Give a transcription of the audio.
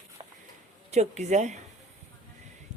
Çok güzel.